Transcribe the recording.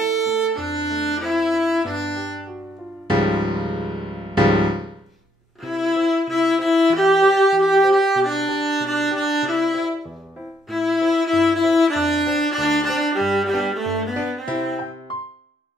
(no speech)